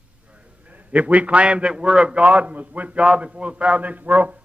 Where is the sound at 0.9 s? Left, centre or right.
Right.